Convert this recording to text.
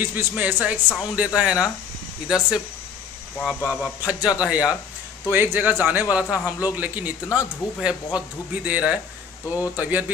बीच बीच में ऐसा एक साउंड देता है ना, इधर से वाह वाह वाह फट जाता है यार। तो एक जगह जाने वाला था हम लोग, लेकिन इतना धूप है, बहुत धूप भी दे रहा है, तो तबीयत भी।